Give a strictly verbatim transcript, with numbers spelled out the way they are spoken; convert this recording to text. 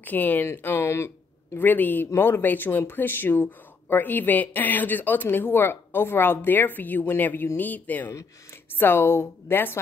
Can um really motivate you and push you, or even just ultimately who are overall there for you whenever you need them. So that's why.